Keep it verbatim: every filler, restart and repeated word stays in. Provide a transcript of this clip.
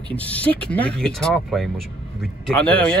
Fucking sick night. The guitar playing was ridiculous. I know, yeah.